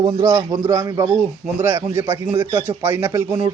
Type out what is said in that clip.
বন্ধুরা আমি বাবু। বন্ধুরা এখন যে পাখিগুলো দেখতে পাচ্ছ পাইনাপেল কনুর।